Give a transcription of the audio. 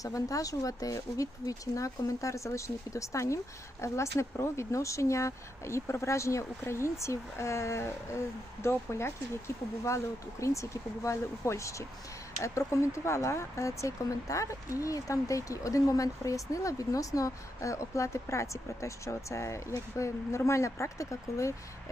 Завантажувати у відповідь на коментар, залишений під останнім, власне, про відношення і про враження українців до поляків, які побували, от українці, які побували у Польщі. Прокоментувала цей коментар і там деякий один момент прояснила відносно оплати праці, про те, що це якби нормальна практика, коли